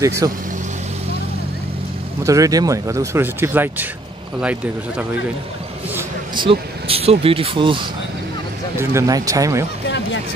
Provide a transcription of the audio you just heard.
देख्छु म त रेडियम भनेको त उसको रहेछ, ट्युब लाइटको लाइट दिएको छ तपाईँको होइन। It's look so beautiful during the night time है।